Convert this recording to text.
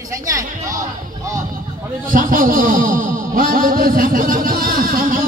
Sample, oh. 1, 2, 3, sample lang ito ah. Sample.